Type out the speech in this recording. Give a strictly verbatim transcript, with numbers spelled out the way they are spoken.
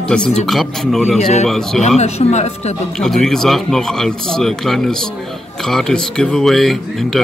Das sind so Krapfen oder Die, äh, Die haben sowas, ja. wir schon mal öfter bekommen. Also wie gesagt, noch als äh, kleines gratis Giveaway hinter.